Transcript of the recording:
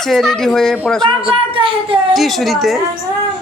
Ready হয়ে পড়াশোনা টিউশনিতে।